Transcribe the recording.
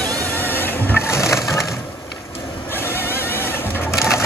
(no speech)